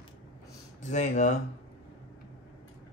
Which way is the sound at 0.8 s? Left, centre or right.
Left.